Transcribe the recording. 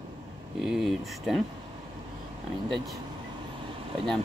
Isten. Na mindegy. Vagy nem.